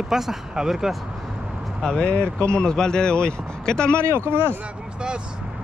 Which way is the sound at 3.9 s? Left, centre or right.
Right.